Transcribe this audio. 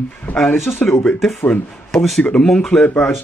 And it's just a little bit different. Obviously got the Moncler badge.